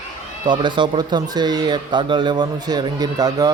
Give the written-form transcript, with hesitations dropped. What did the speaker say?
તો આપણે સૌપ્રથમ છે એ એક કાગળ લેવાનું છે, રંગીન કાગળ.